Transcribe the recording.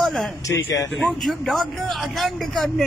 हैं। ठीक है। कुछ डॉक्टर अटेंड करने।